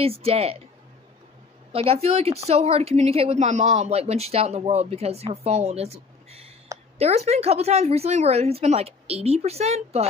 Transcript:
Is dead. Like, I feel like it's so hard to communicate with my mom, like, when she's out in the world because her phone is... There has been a couple times recently where it's been, like, 80%, but...